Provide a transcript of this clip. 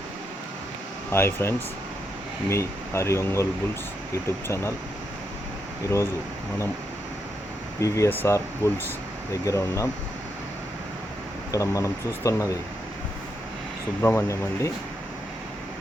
Hi friends, మీ Hari Ongole bulls YouTube channel. ఈరోజు మనం PVSR bulls దగ్గర ఉన్నాం. ఇక్కడ మనం చూస్తున్నది సుబ్రహ్మణ్యం అండి.